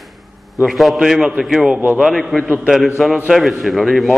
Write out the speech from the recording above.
Защото има такива обладани, които те не са на себе си. Нали?